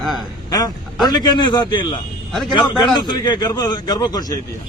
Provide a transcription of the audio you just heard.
ಕೊಡ್ಲಿಕ್ಕೇನೆ ಸಾಧ್ಯ ಇಲ್ಲ. ಅದಕ್ಕೆ ನಾವು ಬೇಡ. ಗಂಡಸರಿಗೆ ಗರ್ಭಕೋಶ ಇದೆಯಾ?